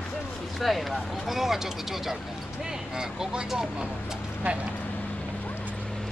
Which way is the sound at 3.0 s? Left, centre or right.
Right.